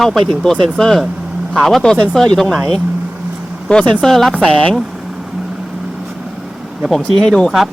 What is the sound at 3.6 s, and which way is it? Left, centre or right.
Speech, centre.